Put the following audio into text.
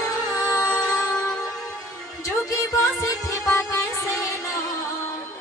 ଜୁଗି ବସିଥିବା କେ ସେନ।